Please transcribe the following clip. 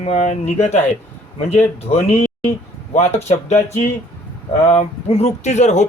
निघत आहेत. म्हणजे ध्वनी वाचक शब्दाची पुनरुक्ती जर होत.